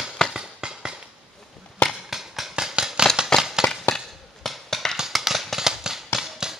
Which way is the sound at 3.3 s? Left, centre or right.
Centre.